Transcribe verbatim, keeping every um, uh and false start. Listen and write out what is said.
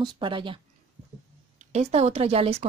Para allá. Esta otra ya les